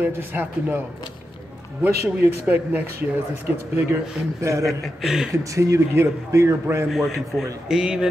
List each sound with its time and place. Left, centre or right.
0.0 s speech: right
1.8 s speech: centre
4.4 s a man's voice: right
4.6 s speech: centre
5.3 s a man's voice: right
6.9 s speech: centre